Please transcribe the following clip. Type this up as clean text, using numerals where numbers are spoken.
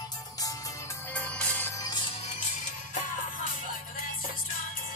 Bah, humbug, that's just drunk.